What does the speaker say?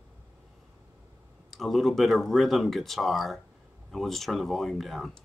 A little bit of rhythm guitar, and we'll just turn the volume down.